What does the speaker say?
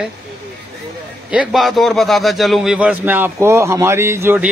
एक बात और बताता चलूं व्यूअर्स मैं आपको, हमारी जो